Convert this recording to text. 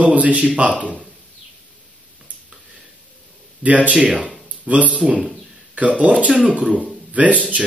24. De aceea vă spun că orice lucru veți